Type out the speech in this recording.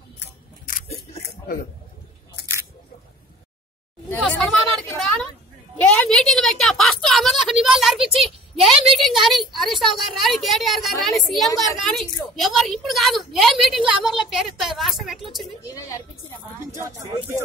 ఇంకో సన్మానానికి రాను. ఏ మీటింగ్ పెట్టా ఫస్ట్ అమరులకు నివాళులు అర్పించి, ఏ మీటింగ్ కానీ హరీష్ రావు గారు రాని, కేటీఆర్ గారు రాని, సీఎం గారు కానీ ఎవరు ఇప్పుడు కాదు, ఏ మీటింగ్ లో అమరుల పేరు రాష్ట్రం ఎట్లొచ్చింది?